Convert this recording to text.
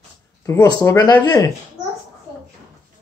Tu gostou, Bernardinho? Gostei.